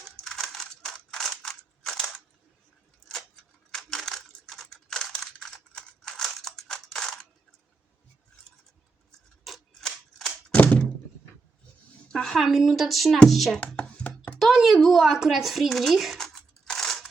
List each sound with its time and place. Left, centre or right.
0.0 s scissors: centre
3.7 s crushing: centre
5.2 s scissors: centre
9.4 s scissors: centre
10.6 s thunk: left
12.1 s speech: centre
13.6 s chopping: left
14.3 s a woman's voice: centre
16.1 s crushing: centre